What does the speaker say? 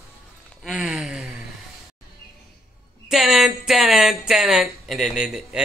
Tenet, tenet, tenet. Hindi, hindi, hindi.